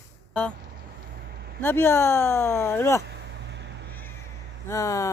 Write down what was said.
나비야, 일로와.